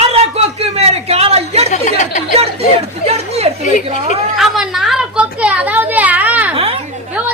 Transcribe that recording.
கொக்கு மேல காலை எடுத்து எடுத்து எடுத்து எடுத்து எடுத்து எடுத்து வைக்கிறான். அவன் நார கொக்கு, அதாவது.